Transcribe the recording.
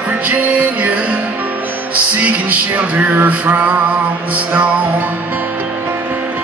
Virginia, seeking shelter from the storm.